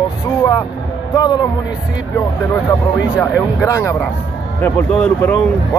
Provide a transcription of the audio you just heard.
Sosúa, todos los municipios de nuestra provincia, es un gran abrazo. Reportó de Luperón.